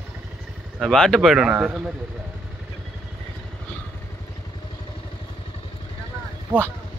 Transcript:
அது பாட்டு போயிடும்ண்ணா. வா.